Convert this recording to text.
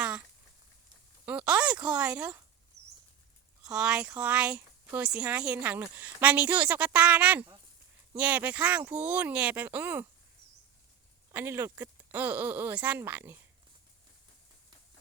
เอ้ย คอยเถอะ คอย คอย เพื่อสิหาเห็นหังหนึ่ง มันมีถือสักกะตานั่น แย่ไปข้างพู้น แย่ไป อันนี้หลุดก็ เออ สั้นบาดนี่